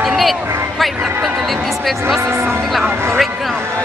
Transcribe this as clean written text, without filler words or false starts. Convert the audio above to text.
Indeed, quite reluctant to leave this place because it's something like our parade ground.